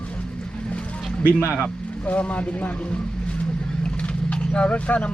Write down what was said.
บินมาครับ เออมาบินมาบิน ค่ารถค่าน้ำ